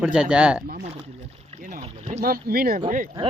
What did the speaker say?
பிடிச்சாச்சா? மீன்.